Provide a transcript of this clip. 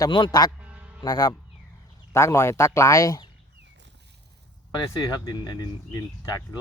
จำนวนตักนะครับ ตักหน่อยตักหลาย ไม่ได้ซื้อครับดินจาก